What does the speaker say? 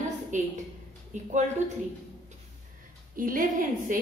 8 equal to 3। 11 से।